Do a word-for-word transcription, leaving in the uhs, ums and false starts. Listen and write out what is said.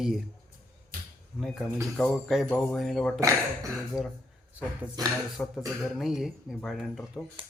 आहे नाही का. म्हणजे का काही भाऊ बहिणीला वाटत असेल की हे घर स्वतःचं, माझं स्वतःचं घर नाही आहे, मी भाड्यानं राहतो.